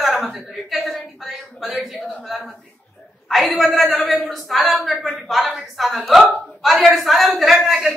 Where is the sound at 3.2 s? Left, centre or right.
Centre.